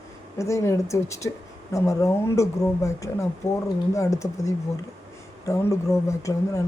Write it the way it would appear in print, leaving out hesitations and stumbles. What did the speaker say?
விதைகளை எடுத்து வச்சுட்டு நம்ம ரவுண்டு க்ரோ பேக்கில் நான் போடுறது வந்து அடுத்த பதிவு போடுறேன். ரவுண்டு க்ரோ பேக்கில் வந்து நல்லா.